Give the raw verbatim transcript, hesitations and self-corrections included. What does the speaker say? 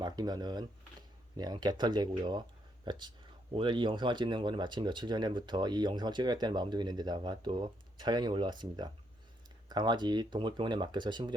맡기면은 그냥 개털되고요. 그러니까 오늘 이 영상을 찍는 거는 마침 며칠 전에부터 이 영상을 찍어야겠다는 마음도 있는데다가 또 사연이 올라왔습니다. 강아지 동물병원에 맡겨서 신부전.